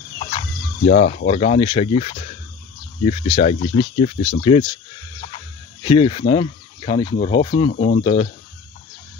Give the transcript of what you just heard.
Ja, organischer Gift. Gift ist ja eigentlich nicht Gift, ist ein Pilz. Hilft, ne? Kann ich nur hoffen. Und